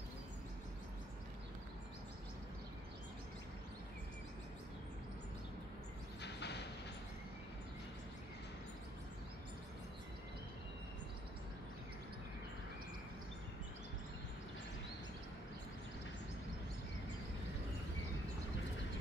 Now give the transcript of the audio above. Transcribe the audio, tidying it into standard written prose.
(no speech)